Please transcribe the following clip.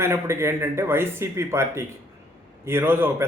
అయినప్పటికీ ఏంటంటే వైసీపీ పార్టీకి ఈరోజు ఒక